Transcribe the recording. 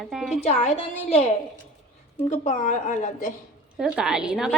എനിക്ക് ചായ തന്നില്ലേ? എനിക്ക് അല്ലാത്തെ. കാലി.